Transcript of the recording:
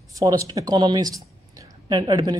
forest economists, and administrators.